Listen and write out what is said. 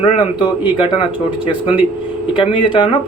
ఉండడంతో ఈ ఘటన చోటు చేసుకుంది. ఇక మీదట.